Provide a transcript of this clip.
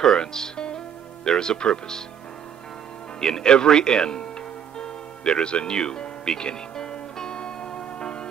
Occurrence, there is a purpose. In every end, there is a new beginning.